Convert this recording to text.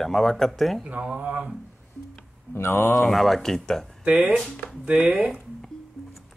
Llama Bacate? No. No. Una vaquita. T, D.